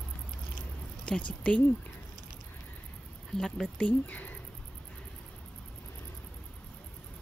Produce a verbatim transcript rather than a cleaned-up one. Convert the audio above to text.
Chả chỉ tính. Lắc được tính.